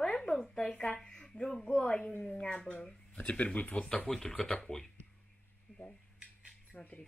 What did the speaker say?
Был, только другой у меня был. А теперь будет вот такой, только такой. Да. Смотри.